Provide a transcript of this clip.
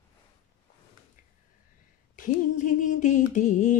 停停停滴滴。